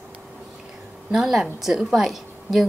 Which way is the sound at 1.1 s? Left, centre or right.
Centre.